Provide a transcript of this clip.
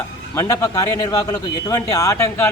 మండప కార్యనిర్వాహకులకు ఎటువంటి ఆటంకాలు.